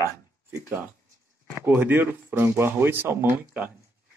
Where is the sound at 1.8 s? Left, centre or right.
Right.